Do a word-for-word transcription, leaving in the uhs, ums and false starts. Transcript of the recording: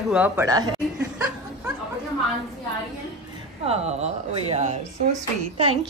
हुआ पड़ा है। हाँ, ओ यार, so sweet, thank.